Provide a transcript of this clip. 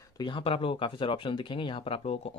तो यहाँ पर आप लोगों को काफ़ी सारे ऑप्शन दिखेंगे। यहाँ पर आप लोगों को